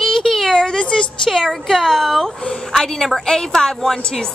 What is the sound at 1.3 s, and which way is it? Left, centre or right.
A woman's voice, centre.